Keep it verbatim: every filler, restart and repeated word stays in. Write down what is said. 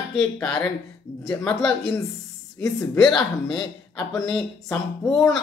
के कारण, मतलब इन इस विरह में अपने संपूर्ण।